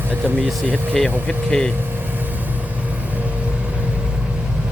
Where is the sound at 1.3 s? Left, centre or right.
Centre.